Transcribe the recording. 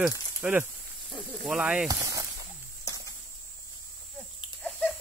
Aduh. Polae.